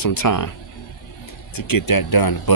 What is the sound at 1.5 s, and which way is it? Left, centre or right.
Speech, left.